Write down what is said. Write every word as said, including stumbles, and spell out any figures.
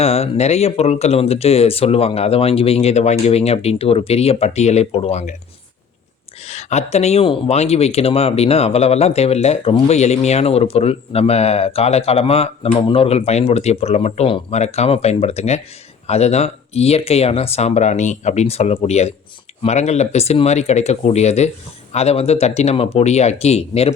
நிறைய பொருட்கள் வந்துட்டு சொல்லுவாங்க, அதை வாங்கி வைங்க, இதை வாங்கி வைங்க அப்படின்ட்டு ஒரு பெரிய பட்டியலே போடுவாங்க. அத்தனையும் வாங்கி வைக்கணுமா அப்படின்னா அவ்வளவெல்லாம் தேவையில்லை. ரொம்ப எளிமையான ஒரு பொருள், நம்ம காலகாலமாக நம்ம முன்னோர்கள் பயன்படுத்திய பொருளை மட்டும் மறக்காமல் பயன்படுத்துங்க. அதுதான் இயற்கையான சாம்பிராணி அப்படின்னு சொல்லக்கூடியது. மரங்களில் பிசின் மாதிரி கிடைக்கக்கூடியது. அதை வந்து தட்டி நம்ம பொடியாக்கி நெருப்பு.